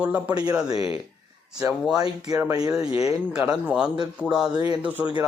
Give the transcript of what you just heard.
சொல்லப்படுகிறது. செவ்வாய்க்கிழமையில் ஏன் கடன் வாங்கக்கூடாது என்று சொல்கிறார்.